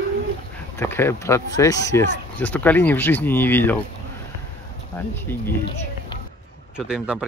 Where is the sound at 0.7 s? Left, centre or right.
Centre.